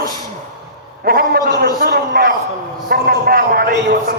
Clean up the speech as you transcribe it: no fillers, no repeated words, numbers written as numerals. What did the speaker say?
মুহাম্মদুর রাসূলুল্লাহ সাল্লাল্লাহু আলাইহি ওয়াসাল্লাম।